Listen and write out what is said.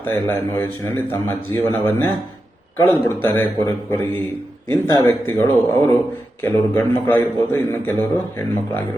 ಇಲ್ಲ ಎನ್ನುವ ಯೋಚನೆಯಲ್ಲಿ ತಮ್ಮ ಜೀವನವನ್ನೇ ಕಳೆದು ಬಿಡ್ತಾರೆ ಕೊರಗಿ ಕೊರಗಿ. ಇಂಥ ವ್ಯಕ್ತಿಗಳು ಅವರು ಕೆಲವರು ಗಂಡು ಮಕ್ಕಳಾಗಿರ್ಬೋದು, ಇನ್ನು ಕೆಲವರು ಹೆಣ್ಮಕ್ಳಾಗಿರ್ಬೋದು.